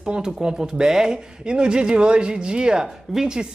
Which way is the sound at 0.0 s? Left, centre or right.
Centre.